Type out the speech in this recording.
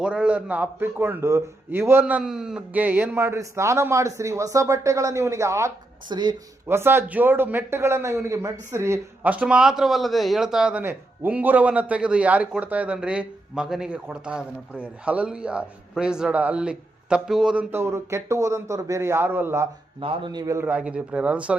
ಕೊರಳನ್ನು ಅಪ್ಪಿಕೊಂಡು ಇವನನ್ಗೆ ಏನು ಮಾಡ್ರಿ, ಸ್ನಾನ ಮಾಡಿಸ್ರಿ, ಹೊಸ ಬಟ್ಟೆಗಳನ್ನು ಇವನಿಗೆ ಹಾಕ್ಸ್ರಿ, ಹೊಸ ಜೋಡು ಮೆಟ್ಟುಗಳನ್ನು ಇವನಿಗೆ ಮೆಟ್ಟಿಸ್ರಿ. ಅಷ್ಟು ಮಾತ್ರವಲ್ಲದೆ ಹೇಳ್ತಾ ಇದ್ದಾನೆ, ಉಂಗುರವನ್ನು ತೆಗೆದು ಯಾರಿಗೆ ಕೊಡ್ತಾ ಇದ್ದಾನ್ರಿ? ಮಗನಿಗೆ ಕೊಡ್ತಾ ಇದ್ದಾನೆ ಪ್ರಿಯರೇ. Hallelujah, price lord. ಅಲ್ಲಿ ತಪ್ಪಿ ಹೋದಂಥವ್ರು, ಕೆಟ್ಟು ಹೋದಂಥವ್ರು ಬೇರೆ ಯಾರು ಅಲ್ಲ, ನಾನು ನೀವೆಲ್ಲರೂ ಆಗಿದ್ದೀವಿ ಪ್ರಿಯರೇ. ಅದು.